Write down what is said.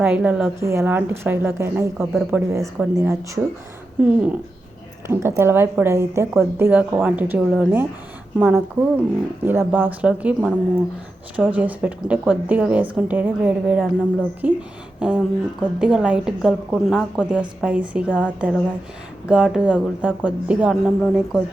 ఫ్రైలలోకి, ఎలాంటి ఫ్రైలోకైనా ఈ కొబ్బరి పొడి వేసుకొని తినచ్చు. ఇంకా తెలవాయి పొడి అయితే కొద్దిగా క్వాంటిటీలోనే మనకు ఇలా బాక్స్లోకి మనము స్టోర్ చేసి పెట్టుకుంటే, కొద్దిగా వేసుకుంటేనే వేడి వేడి అన్నంలోకి కొద్దిగా లైట్గా కలుపుకున్న కొద్దిగా స్పైసీగా తెలవాయి ఘాటు తగులుతా కొద్దిగా అన్నంలోనే.